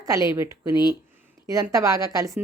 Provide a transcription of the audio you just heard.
కలియబెట్టుకుని ఇదంతా బాగా కలిసిన.